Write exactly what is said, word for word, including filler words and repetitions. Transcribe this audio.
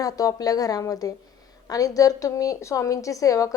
राहतो आपल्या घरामध्ये. आणि जर तुम्ही स्वामींची सेवा.